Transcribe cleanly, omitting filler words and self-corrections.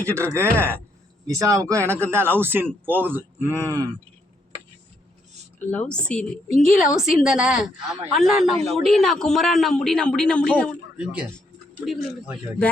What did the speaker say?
இருக்கு. நிஷாவுக்கும் எனக்கும் தான் லவ் சீன் போகுது. லவ் சீன் இங்கேயும் லவ் சீன் தானே அண்ணா? அண்ணா முடி, நான் குமரா அண்ணா முடி, நான் முடி, நான் முடி, நான் முடி. எங்க? முடி, முடி, முடி. ஓகே.